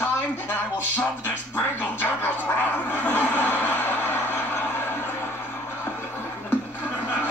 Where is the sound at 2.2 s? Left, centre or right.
Left.